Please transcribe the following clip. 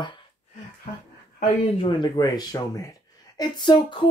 How are you enjoying The Greatest Showman? It's so cool.